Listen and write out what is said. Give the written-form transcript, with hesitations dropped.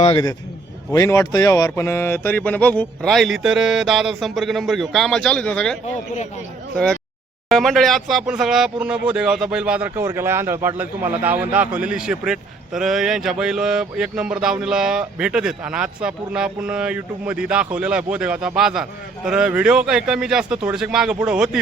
मागे देत होईन वाटतं यावर, पण तरी पण बघू, राहिली तर दादा संपर्क नंबर घेऊ. कामाला चालू आहे ना सगळ्या? हो, पुऱ्या कामाला. सगळ्या मंडळी, आजचा आपण सगळा पूर्ण बोधेगावचा बैल बाजार कव्हर केला. आंधळ पाटला तुम्हाला दावण दाखवलेली सेपरेट. तर यांच्या बैल एक नंबर दावणीला भेटत आहेत आणि आजचा पूर्ण आपण यूट्यूबमध्ये दाखवलेला आहे बोधेगावचा बाजार. तर व्हिडिओ काही कमी जास्त थोडेसे मागं पुढं होतील.